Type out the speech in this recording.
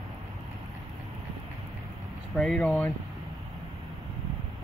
Spray it on.